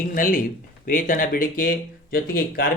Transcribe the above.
ನಲ್ಲಿ ವೇತನ ಬೇಡಿಕೆ ಜೊತೆಗೆ.